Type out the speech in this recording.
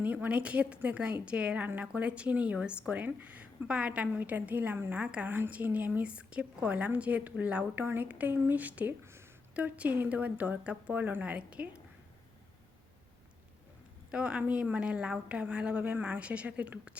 অনেকে তো দেখলাম যে রান্না করে চিনি ইউজ করেন, বাট আমি ওইটা দিলাম না, কারণ চিনি আমি স্কিপ করলাম, যেহেতু লাউটা অনেকটাই মিষ্টি, তো চিনি দেওয়ার দরকার পড়লো না আর কি। তো আমি মানে লাউটা ভালোভাবে মাংসের সাথে ঢুকছে।